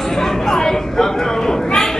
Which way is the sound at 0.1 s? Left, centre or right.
Centre.